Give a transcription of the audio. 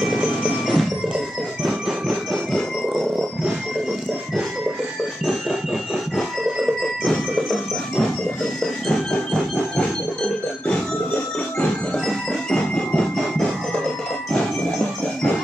(no speech)